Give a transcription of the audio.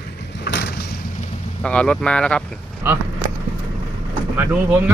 ต้องเอารถมาแล้วครับ มาดูผม.